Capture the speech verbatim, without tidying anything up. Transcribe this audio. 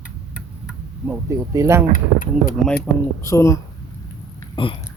Mauti-uti lang kung gagmay pang ukson.